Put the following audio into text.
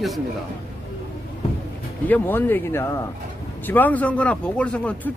생겼습니다. 이게 뭔 얘기냐. 지방선거나 보궐선거는